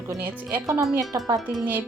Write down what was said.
নিয়েছি। এখন আমি একটা পাতিল নিয়ে।